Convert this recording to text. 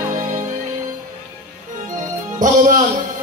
Bhogoban.